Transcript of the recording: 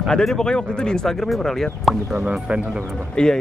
Ada deh pokoknya waktu itu di Instagram ya pernah lihat. Ini penonton fans atau berapa? Iya.